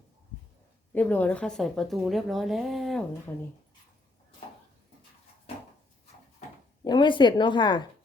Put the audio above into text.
เรียบร้อยนะคะ ใส่ประตูเรียบร้อยแล้วนะคะนี่ ยังไม่เสร็จเนาะค่ะ